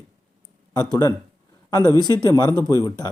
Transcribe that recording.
அத்துடன் அந்த விஷயத்தை மறந்து போய்விட்டார்.